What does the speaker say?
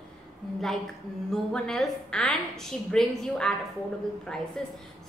like no one else, and she brings you at affordable prices.